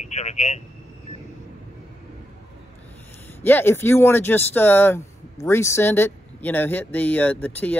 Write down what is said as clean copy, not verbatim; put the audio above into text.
Picture again? Yeah, if you want to just resend it, you know, hit the